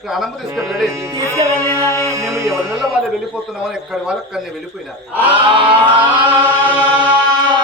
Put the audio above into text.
ప్రాణము తీసుకువెళ్ళలేదు. మేము ఎవరి వాళ్ళు వెళ్ళిపోతున్నామని ఎక్కడి వాళ్ళకన్నీ వెళ్ళిపోయినారు.